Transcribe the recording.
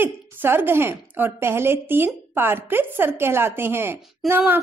सर्ग हैं और पहले 3 प्राकृत सर्ग कहलाते हैं। नवा।